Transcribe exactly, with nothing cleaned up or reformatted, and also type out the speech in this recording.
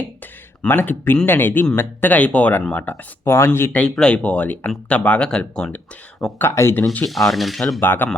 మనకి పిండి అనేది మెత్తగా అయిపోవాలన్నమాట, స్పాంజీ టైప్లో అయిపోవాలి. అంత బాగా కలుపుకోండి. ఒక్క ఐదు నుంచి ఆరు నిమిషాలు బాగా.